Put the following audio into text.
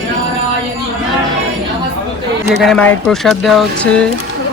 যেখানে মায়ের প্রসাদ দেওয়া হচ্ছে।